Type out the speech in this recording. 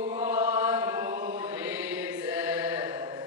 One who lives.